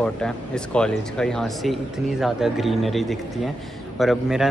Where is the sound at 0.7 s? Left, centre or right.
Centre.